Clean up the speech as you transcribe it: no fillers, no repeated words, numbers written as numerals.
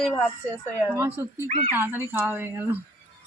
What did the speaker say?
ভাত শেষ হয়ে যাবে। আমার সত্যি খুব তাড়াতাড়ি খাওয়া হয়ে গেল।